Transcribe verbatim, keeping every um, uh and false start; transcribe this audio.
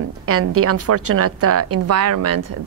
And the unfortunate uh, environment.